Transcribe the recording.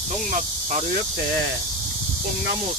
농막 바로 옆에 뽕나무.